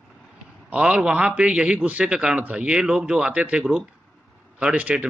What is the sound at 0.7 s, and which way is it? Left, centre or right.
Speech, centre.